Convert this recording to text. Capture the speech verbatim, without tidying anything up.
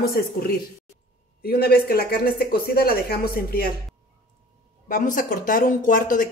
Vamos a escurrir. Y una vez que la carne esté cocida, la dejamos enfriar. Vamos a cortar un cuarto de